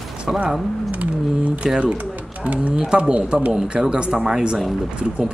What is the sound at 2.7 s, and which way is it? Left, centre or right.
Speech, centre.